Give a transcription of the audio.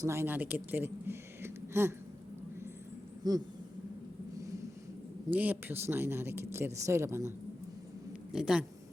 Aynı hareketleri? Heh. Hı. Niye yapıyorsun aynı hareketleri? Söyle bana. Neden?